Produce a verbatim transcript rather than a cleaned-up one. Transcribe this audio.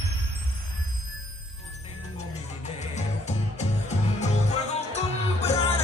(no speech)